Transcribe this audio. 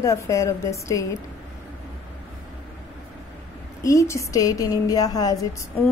The affair of the state. Each state in India has its own.